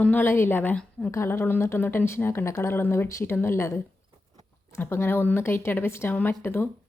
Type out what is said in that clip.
ഒന്നും അളവില്ല അവ കളറൊന്നിട്ടൊന്നും ടെൻഷനാക്കണ്ട, കളറുകളൊന്നും ബെഡ്ഷീറ്റൊന്നും അല്ല അത്. അപ്പോൾ ഇങ്ങനെ ഒന്ന് കയറ്റവിടെ വെച്ചിട്ടാകുമ്പോൾ മറ്റതും.